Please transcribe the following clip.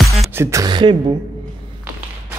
C'est très beau.